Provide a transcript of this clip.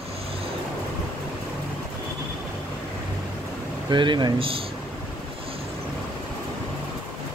Very nice.